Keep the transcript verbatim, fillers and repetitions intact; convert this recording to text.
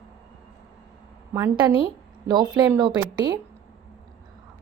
మంటని లో ఫ్లేమ్లో పెట్టి.